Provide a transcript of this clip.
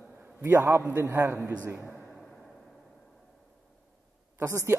Wir haben den Herrn gesehen. Das ist die